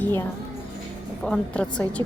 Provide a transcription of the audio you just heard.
Є в антрациті.